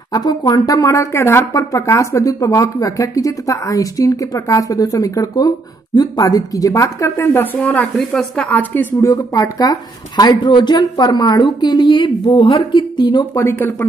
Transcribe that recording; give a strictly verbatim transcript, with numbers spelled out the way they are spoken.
आपको quantum model के आधार पर प्रकाश विद्युत प्रभाव की व्याख्या कीजिए तथा आइंस्टीन के प्रकाश विद्युत समीकरण को व्युत्पादित कीजिए। बात करते हैं दसवां और आखिरी प्रश्न का आज के इस वीडियो के पार्ट का, हाइड्रोजन परमाणु के लिए बोहर की तीनों परिकल्पना।